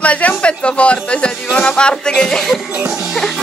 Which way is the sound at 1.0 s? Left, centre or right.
Centre.